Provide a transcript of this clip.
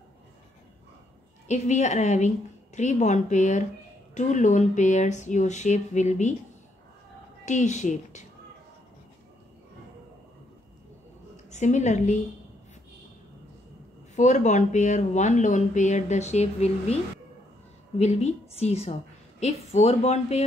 If we are having 3 bond pair, 2 lone pairs, your shape will be T-shaped. Similarly, 4 bond pair, 1 lone pair, the shape will be seesaw. If 4 bond pair